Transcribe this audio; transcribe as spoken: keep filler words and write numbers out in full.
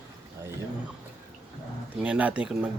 Ayun. Tingnan natin kung mag